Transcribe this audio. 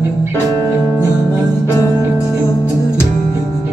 남아있던 기억들이.